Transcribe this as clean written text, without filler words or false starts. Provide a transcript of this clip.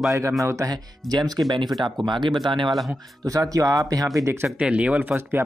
Bye करना होता है। जेम्स के बेनिफिट आपको मैं आगे बताने वाला हूं। तो साथियों आप यहां पे देख सकते हैं लेवल फर्स्ट पे।